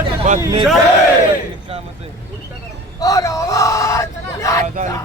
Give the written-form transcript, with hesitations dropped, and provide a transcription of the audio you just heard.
और आवाज.